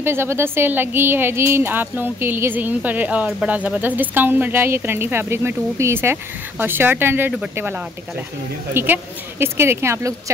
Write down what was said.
पे ज़बरदस्त सेल लगी है जी आप लोगों के लिए ज़हीन पर, और बड़ा ज़बरदस्त डिस्काउंट मिल रहा है। ये करंडी फैब्रिक में 2 पीस है और शर्ट एंड दुपट्टे वाला आर्टिकल है, ठीक है। इसके देखें आप लोग।